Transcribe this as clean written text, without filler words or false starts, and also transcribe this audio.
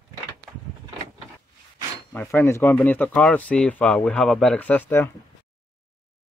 My friend is going beneath the car, see if we have a better access there.